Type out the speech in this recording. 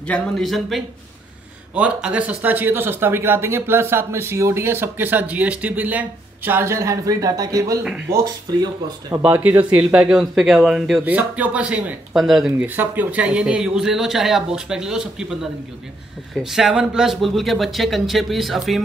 Genuine reason पे। और अगर सस्ता चाहिए तो सस्ता भी करा देंगे, प्लस साथ में COD है, सबके साथ GST bill है, charger, hand free, data cable, box free of cost है। और बाकी जो सील पैक है उस पर क्या वारंटी होती है? सबके ऊपर सेम है, 15 दिन की सबके, चाहे ये नहीं है यूज ले लो, चाहे आप बॉक्स पैक ले लो, सबकी 15 दिन की होती है। 7 प्लस बुलबुल के बच्चे, कंचे पीस, अफीम।